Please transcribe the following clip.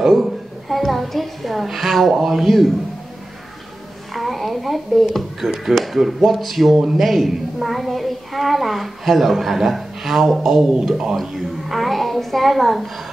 Hello, teacher. How are you? I am happy. Good, good, good. What's your name? My name is Hannah. Hello, Hannah. How old are you? I am 7.